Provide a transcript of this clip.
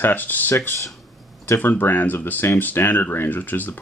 Test 6 different brands of the same standard range, which is the